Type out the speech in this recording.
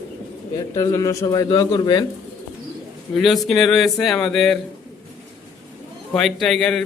পেয়ারটার জন্য সবাই দোয়া করবেন। ভিডিও স্ক্রিনে রয়েছে আমাদের হোয়াইট টাইগারের।